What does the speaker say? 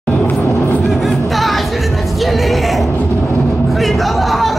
Сӱгӱрт таа чирібіс чіли, хыйғалар.